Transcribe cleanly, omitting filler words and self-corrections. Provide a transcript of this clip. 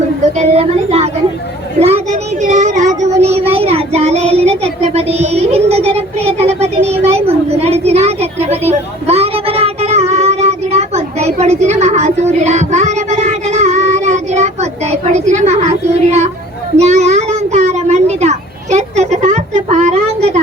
ముందుకెళ్ళమని సాగను. రాజనీతిరా రాజువు నీవై రాజ్యాలేలిన ఛత్రపతి, హిందూ జనప్రియ తలపతి నీవై ముందు నడిచిన ఛత్రపతి, వారవరాటల ఆరాధుడా పొద్దై పొడిచిన మహాసూర్యుడా, వారవరాటల ఆరాధుడా పొద్దై పొడిచిన మహాసూర్యుడా, న్యాయాలంకార మండిత శస్త్ర శాస్త్ర పారాంగత.